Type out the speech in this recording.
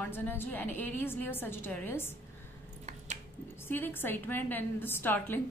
Energy and Aries, Leo, Sagittarius. See the excitement and the startling.